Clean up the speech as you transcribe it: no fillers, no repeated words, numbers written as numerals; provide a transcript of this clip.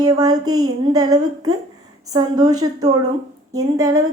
வாழ்க்கை எந்த அளவுக்கு சந்தோஷத்தோடும் எந்த அளவுக்கு.